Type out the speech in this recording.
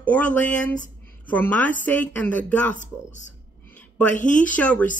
or lands for my sake and the gospel's, but he shall